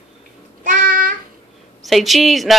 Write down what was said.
Da. Say cheese. No.